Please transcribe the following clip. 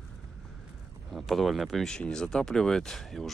Подвальное помещение затапливает, и уже.